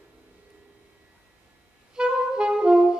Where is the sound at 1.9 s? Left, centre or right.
Right.